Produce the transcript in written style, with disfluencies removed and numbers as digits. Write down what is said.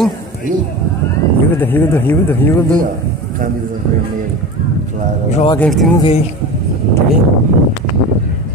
Rildo, Rildo, Rildo, Rildo. Camisa vermelha. Clara. Joga que não veio. Quer ver?